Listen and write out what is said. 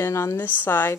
On this side.